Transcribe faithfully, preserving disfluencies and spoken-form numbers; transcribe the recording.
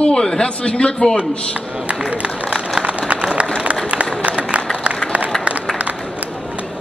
Herzlichen Glückwunsch!